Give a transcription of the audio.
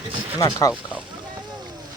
না, খাও খাও।